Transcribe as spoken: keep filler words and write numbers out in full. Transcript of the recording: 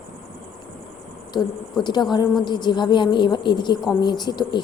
তো প্রতিটা ঘরের মধ্যে যেভাবে আমি এবার এদিকে কমিয়েছি, তো।